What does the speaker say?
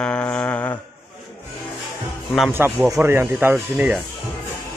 6 subwoofer yang ditaruh di sini ya.